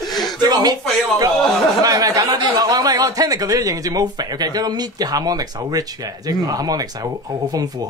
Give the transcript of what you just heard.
即係個好肥啊嘛我。唔係唔係，簡單啲講，我唔係我 technical 呢啲形容好肥，OK，嗰個 mid 嘅 harmonics 好 rich 嘅，即係個 harmonics 係好好好豐富。